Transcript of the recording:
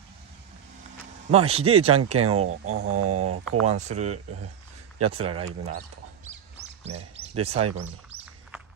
まあ、ひでえじゃんけんを考案するやつらがいるなと。ね。で、最後に。